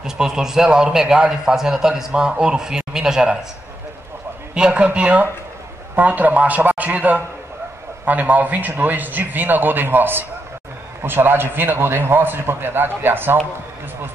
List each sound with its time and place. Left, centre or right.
0.0 s a man's voice: centre
4.6 s a man's voice: centre; by 13.4 s right